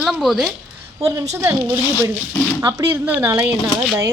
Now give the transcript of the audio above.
சொல்லும்போது ஒரு நிமிஷத்தை எனக்கு முடிஞ்சு போயிடுது. அப்படி இருந்ததுனால என்னால் தயவு.